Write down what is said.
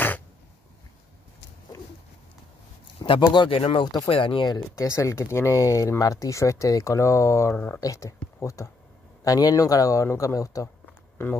Tampoco el que no me gustó fue Daniel, que es el que tiene el martillo este de color este, justo. Daniel nunca me gustó. No me